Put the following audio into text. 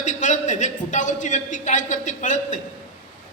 ते कळत नाही. एक फुटावरची व्यक्ती काय करते कळत नाही.